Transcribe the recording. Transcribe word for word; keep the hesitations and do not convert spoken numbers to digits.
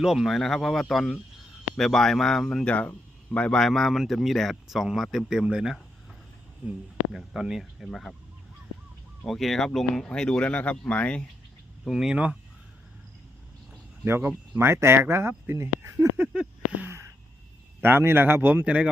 ร่มหน่อยนะครับ เพราะว่าตอน บ่ายๆมามันจะบ่ายๆมามันจะมีแดดส่องมาเต็มๆเลยนะ อืมอย่างตอนนี้เห็นไหมครับ โอเคครับลงให้ดูแล้วนะครับ หมาย ตรงนี้เนาะ เดี๋ยวก็หมายแตกแล้วครับทีนี้ ตามนี้แหละครับ ผมจะได้ก็